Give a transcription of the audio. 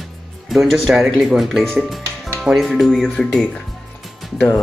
Don't just directly go and place it. What you have to do, you have to take the